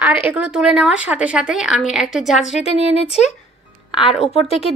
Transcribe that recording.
আর এগুলো তুলে নেওয়ার সাথে সাথেই আমি একটি ঝাঁঝরিতে নিয়ে নিচ্ছি আর উপর থেকে।